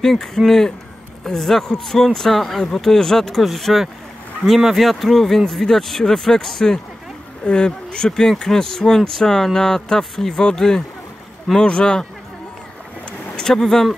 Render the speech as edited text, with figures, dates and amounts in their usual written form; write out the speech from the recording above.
Piękny zachód słońca, bo to jest rzadkość, że nie ma wiatru, więc widać refleksy przepiękne słońca na tafli wody, morza. Chciałbym wam